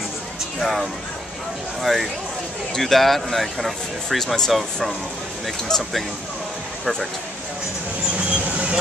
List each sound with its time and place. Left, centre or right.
0.6 s speech: centre
5.7 s speech: centre
8.3 s vehicle: right